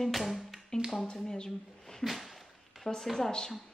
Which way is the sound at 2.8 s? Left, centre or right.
Centre.